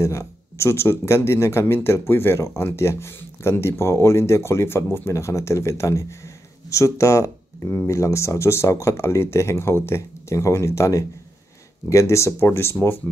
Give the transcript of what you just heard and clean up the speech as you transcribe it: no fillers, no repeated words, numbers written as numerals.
Chu chu Gandhi ne khan min tel pui ve ro antia. Gandhi pawh All India Khilafat Movement khan a tel ve ta ni. Chuta milang sar chu Shaukat Ali te heng ho te tiang ho ni ta ni. Gandhi support this movement.